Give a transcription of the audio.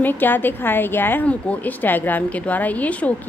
में क्या दिखाया गया है हमको इस डायग्राम के द्वारा ये शो।